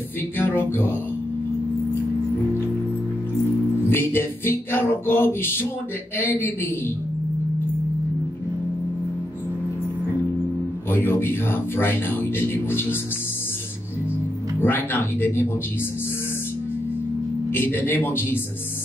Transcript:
Finger of God. May the finger of God be shown the enemy on your behalf right now in the name of Jesus. Right now in the name of Jesus. In the name of Jesus.